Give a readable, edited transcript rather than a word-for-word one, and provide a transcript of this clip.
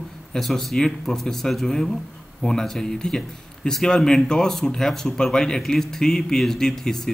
Associate professor जो है वो होना चाहिए, ठीक है। इसके बाद mentor should have supervise at least 3 PhD thesis।